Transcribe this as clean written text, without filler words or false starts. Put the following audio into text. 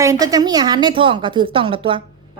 ตัวจั่งมีอาหารในท้องก็ถูกต้องแล้วตั๊ว